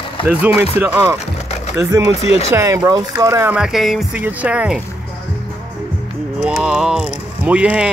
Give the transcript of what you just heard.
Let's zoom into the ump. Let's zoom into your chain, bro. Slow down, man. I can't even see your chain. Whoa. Move your hand.